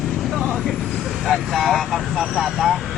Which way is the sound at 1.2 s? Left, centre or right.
Centre.